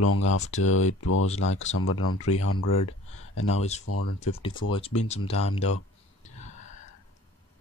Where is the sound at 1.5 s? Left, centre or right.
Centre.